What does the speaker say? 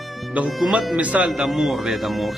د حکومت مثال د مور دی، د مور.